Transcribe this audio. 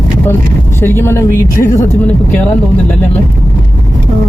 അപ്പം ശരിക്കും പറഞ്ഞാൽ വീട്ടിലേക്ക് സത്യം പറഞ്ഞാൽ ഇപ്പോൾ കയറാൻ തോന്നുന്നില്ല അല്ലേ അമ്മേ?